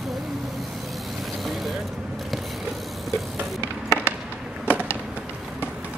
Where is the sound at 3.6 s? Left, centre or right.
Left.